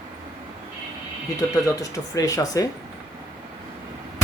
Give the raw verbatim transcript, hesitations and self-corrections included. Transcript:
ভিতরটা যথেষ্ট ফ্রেশ আছে।